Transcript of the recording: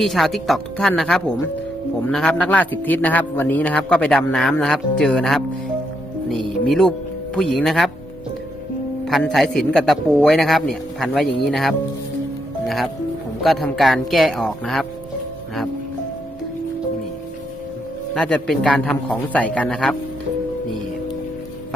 ชาว TikTok ทุกท่านนะครับ ผมนะครับนักล่าสิบทิศนะครับ วันนี้นะครับก็ไปดำน้ำนะครับ เจอนะครับ นี่มีรูปผู้หญิงนะครับ พันสายสิญจน์กับตะปูไว้นะครับ เนี่ยพันไว้อย่างนี้นะครับ ผมก็ทำการแก้ออกนะครับ นี่ น่าจะเป็นการทำของใส่กันนะครับ นี่